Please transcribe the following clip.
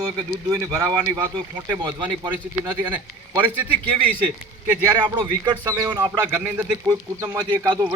હોય કે દૂધ દોઈને ભરાવાની વાત હોય, ખોટે બાંધવાની પરિસ્થિતિ નથી. અને પરિસ્થિતિ કેવી છે કે જ્યારે આપણો વિકટ સમય હોય અને આપણા ઘરની અંદરથી કોઈ કુટુંબમાંથી એકાદો.